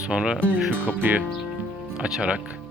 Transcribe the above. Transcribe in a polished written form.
Sonra şu kapıyı açarak.